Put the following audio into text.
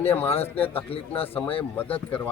માણસને તકલીફના સમયે મદદ કરવા.